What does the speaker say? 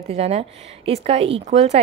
जाना है। इसका इक्वल साइज।